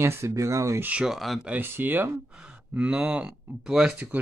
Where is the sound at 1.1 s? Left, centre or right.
Centre.